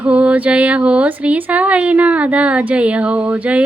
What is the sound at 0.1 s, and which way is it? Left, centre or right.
Speech, right.